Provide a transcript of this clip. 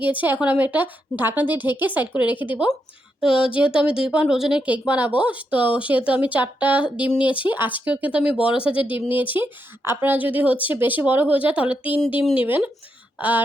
গিয়েছে। এখন আমি একটা ঢাকনা দিয়ে ঢেকে সাইড করে রেখে দিব। তো যেহেতু আমি 2 পাউন্ড ওজনের কেক বানাবো, তো সেহেতু আমি 4টা ডিম নিয়েছি। আজকেও কিন্তু আমি বড় সাইজের ডিম নিয়েছি। আপনারা যদি হচ্ছে বেশি বড় হয়ে যায় তাহলে 3 ডিম নেবেন। আর